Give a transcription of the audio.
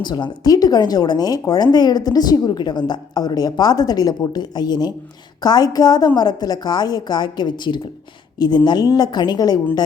சொல்லுவாங்க. தீட்டு கழிஞ்ச உடனே குழந்தைய எடுத்துட்டு ஸ்ரீ குரு கிட்ட வந்தா. அவருடைய பாதத்தடியில் போட்டு, ஐயனே, காய்க்காத மரத்தில் காயை காய்க்க வச்சீர்கள், இது நல்ல கனிகளை உண்டா.